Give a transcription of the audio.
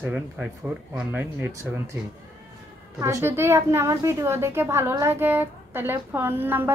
75419 873। তো আর যদি আপনি আমার ভিডিও দেখে ভালো লাগে তাহলে ফোন নাম্বার।